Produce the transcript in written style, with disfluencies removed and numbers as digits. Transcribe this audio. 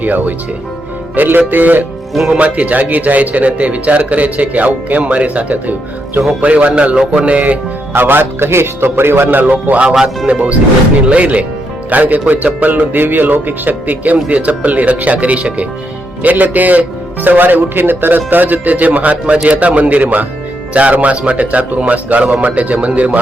હોય છે. એટલે તે ઊંઘમાંથી જાગી જાય છે અને તે વિચાર કરે છે કે આવું કેમ મારી સાથે થયું? જો હું પરિવારના લોકોને આ વાત કહીશ તો પરિવારના લોકો આ વાતને બહુ સિરિયસલી લઈ લે, કારણ કે કોઈ ચપ્પલનું દિવ્ય લૌકિક શક્તિ કેમ તે ચપ્પલની રક્ષા કરી શકે? એટલે તે સવારે ઉઠીને તરત જ તે જે મહાત્માજી હતા મંદિરમાં 4 માસ માટે ચાતુર્માસ ગાળવા માટે જે મંદિરમાં.